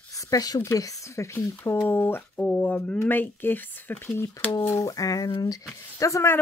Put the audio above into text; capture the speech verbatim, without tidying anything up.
special gifts for people or make gifts for people, and it doesn't matter.